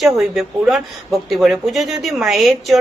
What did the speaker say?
হইবে পূরণ। ভক্তিভরে পুজো যদি মায়ের।